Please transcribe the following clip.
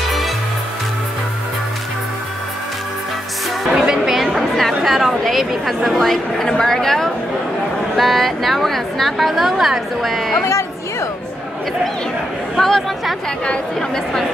We've been banned from Snapchat all day because of an embargo, but now we're going to snap our little lives away. Oh my god, it's you. It's me. Follow us on Snapchat, guys, so you don't miss fun.